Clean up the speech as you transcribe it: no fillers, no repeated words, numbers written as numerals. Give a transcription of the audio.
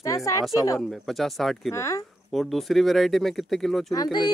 आशा 1 में 50-60 किलो। हाँ? और दूसरी वैरायटी में कितने किलो चुन के?